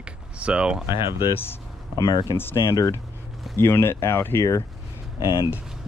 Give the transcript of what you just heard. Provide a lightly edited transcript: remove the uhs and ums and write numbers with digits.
So I have this American Standard unit out here, and